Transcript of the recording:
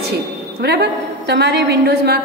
છે, બરાબર? તમારે વિન્ડોઝમાં.